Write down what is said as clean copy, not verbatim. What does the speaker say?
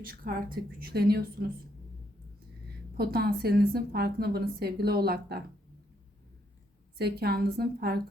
Güç kartı, güçleniyorsunuz. Potansiyelinizin farkına varın sevgili oğlaklar. Zekanızın farkına.